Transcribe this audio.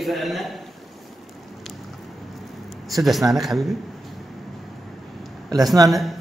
أن سد أسنانك حبيبي. الأسنان.